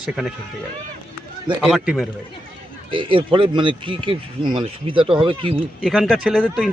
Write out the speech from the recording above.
সেখানে খেলতে যাবে না, আমার টিমের হয়ে। এর ফলে মানে কি কি মানে সুবিধাটা হবে কি? এখানকার ছেলেদের তো।